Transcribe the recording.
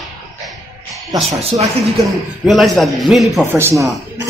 That's right. So I think you can realize that really professional.